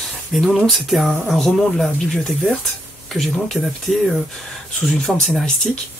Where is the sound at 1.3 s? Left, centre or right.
Centre.